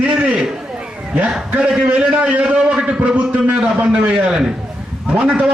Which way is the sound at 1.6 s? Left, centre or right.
Right.